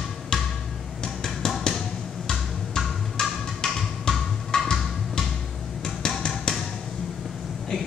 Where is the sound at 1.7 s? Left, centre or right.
Centre.